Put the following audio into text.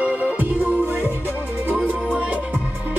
Evil goes away.